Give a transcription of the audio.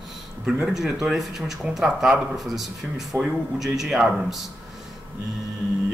O primeiro diretor efetivamente contratado para fazer esse filme foi o J.J. Abrams. E